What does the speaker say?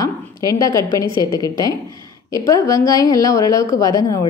ரெண்டாக கட் பண்ணி சேர்த்துக்கிட்டேன். இப்போ வெங்காயம் எல்லாம் ஓரளவுக்கு வதங்கின.